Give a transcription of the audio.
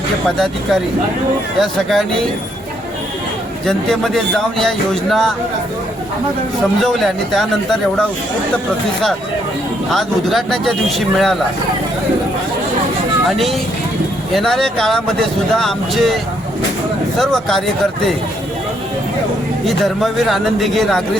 पदाधिकारी या सगळ्यांनी जनतेमध्ये जाऊन या योजना समजवल्या आणि त्यानंतर एवढा उत्स्फूर्त प्रतिसाद आज उद्घाटनाच्या दिवशी मिळाला. आणि येणाऱ्या काळामध्ये सुद्धा आमचे सर्व कार्यकर्ते ही धर्मवीर आनंद दिघे नागरी.